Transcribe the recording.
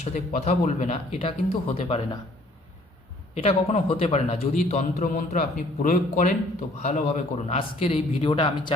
সাথে কথা বলবে না, এটা কিন্তু হতে পারে না, এটা কখনো হতে পারে না। যদি তন্ত্রমন্ত্র আপনি প্রয়োগ করেন তো ভালোভাবে করুন। আজকের এই ভিডিওটা আমি।